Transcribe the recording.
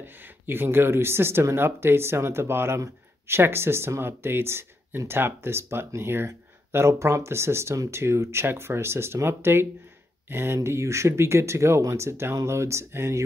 You can go to System and Updates down at the bottom, check system updates, and tap this button here. That'll prompt the system to check for a system update, and you should be good to go once it downloads and you